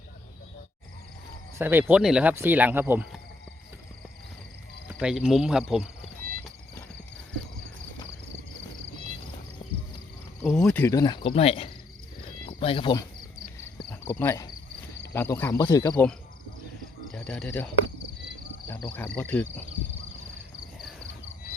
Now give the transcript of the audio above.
ใส่ไปพ้นนี่แหละครับสี่หลังครับผม ไปมุมครับผม โอ้ยถือด้วยนะกบหน่อย กบหน่อยครับผม กบหน่อย หลังตรงขามบ่ถือครับผม เดี๋ยวเดี๋ยวเดี๋ยวเดี๋ยว หลังตรงขามบ่ถือ